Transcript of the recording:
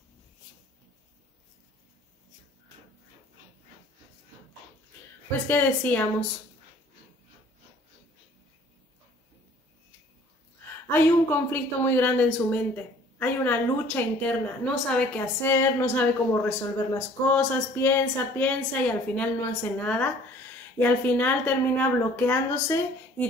Pues, ¿qué decíamos? Hay un conflicto muy grande en su mente. Hay una lucha interna, no sabe qué hacer, no sabe cómo resolver las cosas, piensa, piensa y al final no hace nada. Y al final termina bloqueándose y